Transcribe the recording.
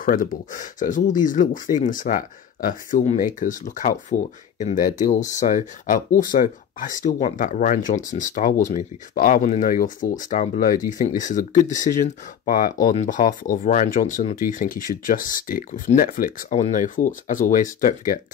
credible. So there's all these little things that filmmakers look out for in their deals. So also, I still want that Rian Johnson Star Wars movie, but I want to know your thoughts down below. Do you think this is a good decision on behalf of Rian Johnson, or do you think he should just stick with Netflix? I want to know your thoughts. As always, don't forget